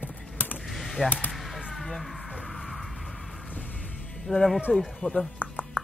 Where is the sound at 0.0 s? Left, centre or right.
Left.